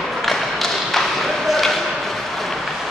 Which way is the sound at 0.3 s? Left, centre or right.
Centre.